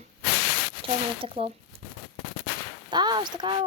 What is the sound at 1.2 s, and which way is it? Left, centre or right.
Speech, right.